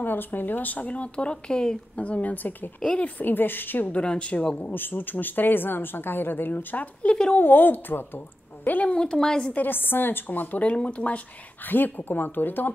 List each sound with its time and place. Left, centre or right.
0.0 s speech: left; by 1.8 s centre
2.0 s speech: left
3.9 s speech: left
4.6 s speech: left
7.3 s speech: left
8.9 s a woman's voice: centre
9.6 s speech: left
10.7 s speech: left
11.7 s speech: left